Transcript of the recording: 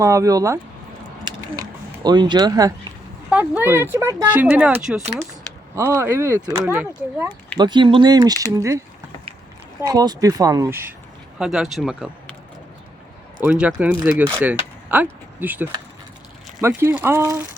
Mavi olan oyuncağı. Heh. Bak böyle Koyun. açmak daha kolay. Şimdi ne açıyorsunuz? Aa evet öyle. Ver bakayım ver. Bakayım bu neymiş şimdi? Ver. Cosby Fun'mış. Hadi açın bakalım. Oyuncaklarını bize gösterin. Ay düştü. Bakayım. Aa.